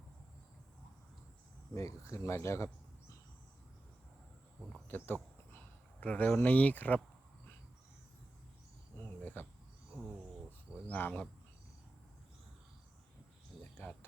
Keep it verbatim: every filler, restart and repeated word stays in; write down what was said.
เมฆก็ขึ้นมาอีกแล้วครับ ฝนคงจะตก เร็วๆนี้ครับ นี่เลยครับ โอ้สวยงามครับ บรรยากาศ